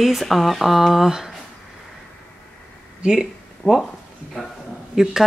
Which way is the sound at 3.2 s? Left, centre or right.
Centre.